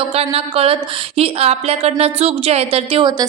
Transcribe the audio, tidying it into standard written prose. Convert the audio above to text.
लोकांना कळत ही आपल्याकडनं चूक जी आहे तर ती होत.